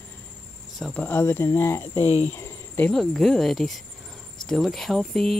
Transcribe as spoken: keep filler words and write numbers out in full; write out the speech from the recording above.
So, but other than that, they, they look good. They still look healthy.